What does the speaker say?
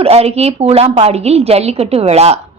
அருகே பூலாம்பாடியில் ஜல்லிக்கட்டு விழா.